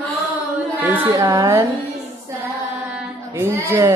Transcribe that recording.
Casey Ann. Angel.